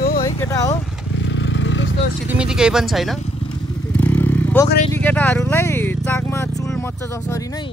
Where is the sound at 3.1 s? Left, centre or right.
Centre.